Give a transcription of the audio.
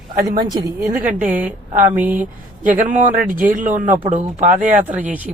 అది మంచిది. ఎందుకంటే ఆమె జగన్మోహన్ రెడ్డి జైల్లో ఉన్నప్పుడు పాదయాత్ర చేసి